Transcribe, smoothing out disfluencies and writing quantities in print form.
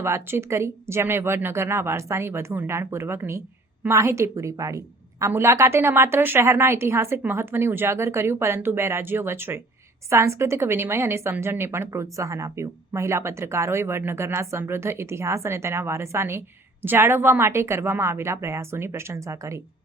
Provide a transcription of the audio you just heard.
વાતચીત કરી, જેમણે વડનગરના વારસાની વધુ ઊંડાણપૂર્વકની માહિતી પૂરી પાડી. આ મુલાકાતે ન માત્ર શહેરના ઐતિહાસિક મહત્વને ઉજાગર કર્યું, પરંતુ બે રાજ્યો વચ્ચે સાંસ્કૃતિક વિનિમય અને સમજણને પણ પ્રોત્સાહન આપ્યું. મહિલા પત્રકારોએ વડનગરના સમૃદ્ધ ઇતિહાસ અને તેના વારસાને જાળવવા માટે કરવામાં આવેલા પ્રયાસોની પ્રશંસા કરી.